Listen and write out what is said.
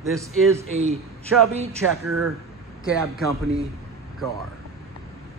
This is a Chubby Checker Cab Company car.